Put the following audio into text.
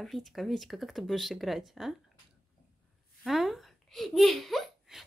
Витька, Витька, как ты будешь играть, а? А?